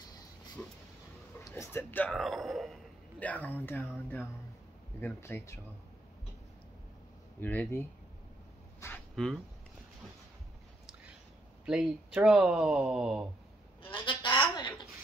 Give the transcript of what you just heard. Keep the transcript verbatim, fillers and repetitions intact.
Step down, down, down, down. You're gonna play throw. You ready? Hmm? Play throw.